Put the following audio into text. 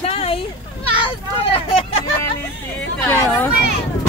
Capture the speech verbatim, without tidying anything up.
Ay. Qué oso.